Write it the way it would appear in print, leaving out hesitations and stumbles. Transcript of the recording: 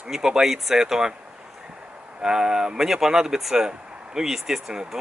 Не побоится этого. Мне понадобится, ну, естественно,